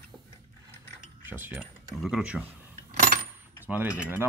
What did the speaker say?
Сейчас я выкручу. Смотрите, когда